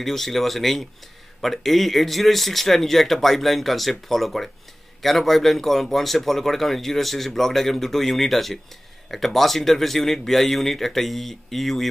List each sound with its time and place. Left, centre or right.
0.0 s a man's voice: centre